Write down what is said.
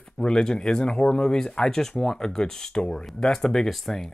Religion is in horror movies. I just want a good story. That's the biggest thing.